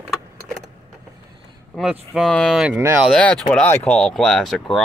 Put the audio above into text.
Let's find, now that's what I call classic rock.